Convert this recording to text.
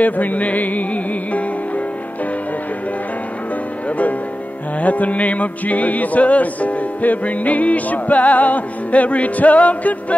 Every name. At the name of Jesus, every knee shall bow, every tongue confess.